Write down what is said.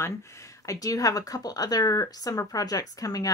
I do have a couple other summer projects coming up.